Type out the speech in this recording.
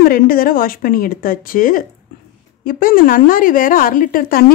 நம்ம 2 தடவை வாஷ் பண்ணி எடுத்தாச்சு. இப்போ இந்த நன்னாரி வேற 1/2 லிட்டர் தண்ணி.